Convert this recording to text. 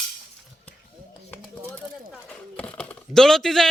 দৌড়তে যায়।